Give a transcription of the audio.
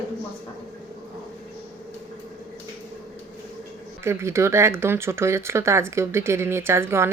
ভিডিওটা একদম ছোট হয়ে যাচ্ছিলো, তো আজকে অবধি টেনে নিয়েছে। আজকে অনেক।